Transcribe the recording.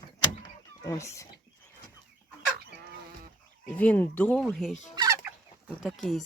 Ось. Він довгий, такий.